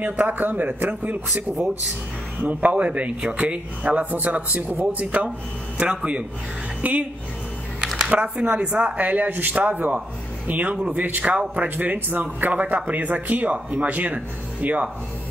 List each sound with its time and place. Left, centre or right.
0.0 s a man's voice: right
2.4 s a man's voice: right
8.1 s a man's voice: right